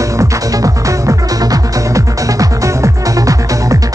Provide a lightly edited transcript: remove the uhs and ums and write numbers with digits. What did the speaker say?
(no speech)